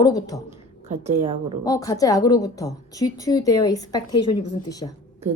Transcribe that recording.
뭐로부터? 가짜 약으로. 어, 가짜 약으로부터. Due to their expectation이 무슨 뜻이야?